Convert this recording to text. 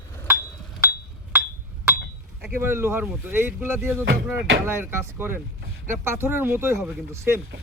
একেবারে লোহার মতো। এই ইটগুলা দিয়ে যদি আপনারা ঢালাইয়ের কাজ করেন, এটা পাথরের মতোই হবে কিন্তু সেম।